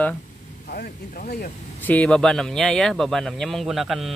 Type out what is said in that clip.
Si babanemnya ya, babanemnya menggunakan